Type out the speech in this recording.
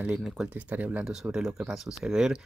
En el cual te estaré hablando sobre lo que va a suceder.